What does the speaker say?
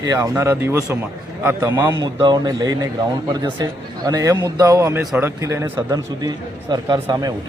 એ આવનારા દિવસોમાં આ તમામ મુદ્દાઓને લઈને ગ્રાઉન્ડ પર જશે અને એ મુદ્દાઓ અમે સડકથી લઈને સદન સુધી સરકાર સામે.